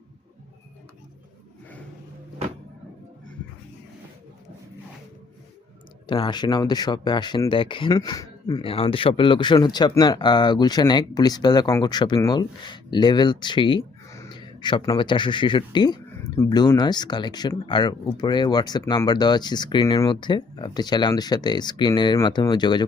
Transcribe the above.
তো আসেন, আমাদের শপে আসেন, দেখেন। আমাদের শপের লোকেশন হচ্ছে আপনার Gulshan 1, police plaza, Concord shopping mall, level 3, shop number 466, blue noise collection. আর উপরে হোয়াটসঅ্যাপ নাম্বার দেওয়া আছে স্ক্রিনের মধ্যে, আপনি চাইলে আমাদের সাথে স্ক্রিনের মাধ্যমে যোগাযোগ।